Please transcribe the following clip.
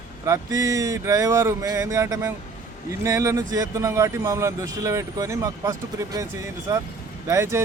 ప్రతి డ్రైవరు మేము, ఎందుకంటే మేము ఇన్నేళ్ళ నుంచి చేస్తున్నాం కాబట్టి మమ్మల్ని దృష్టిలో పెట్టుకొని మాకు ఫస్ట్ ప్రిఫరెన్స్ ఇవ్వండి సార్ దయచేసి.